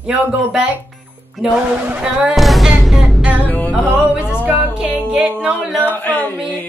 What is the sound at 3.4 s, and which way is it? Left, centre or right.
Music, left.